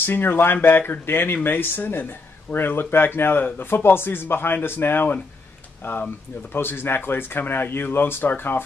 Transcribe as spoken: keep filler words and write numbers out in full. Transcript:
Senior linebacker Danny Mason, and we're going to look back now, the, the football season behind us now, and um, you know, the postseason accolades coming out. You, Lone Star Conference.